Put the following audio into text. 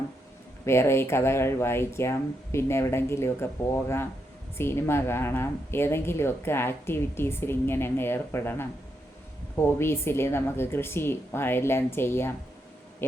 വേറെ കഥകൾ വായിക്കാം, പിന്നെ എവിടെയെങ്കിലുമൊക്കെ പോകാം, സിനിമ കാണാം, ഏതെങ്കിലുമൊക്കെ ആക്ടിവിറ്റീസിൽ ഇങ്ങനെ അങ്ങ് ഏർപ്പെടണം. ഹോബീസിൽ നമുക്ക് കൃഷി എല്ലാം ചെയ്യാം.